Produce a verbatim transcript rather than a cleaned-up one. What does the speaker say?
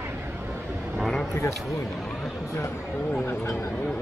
マラクジャすごいね。マラクジャ、おーおーおー。